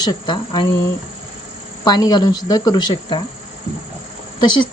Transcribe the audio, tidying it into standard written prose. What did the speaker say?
शकता आणि पाणी घालूनसुद्धा करू शकता. तशीच.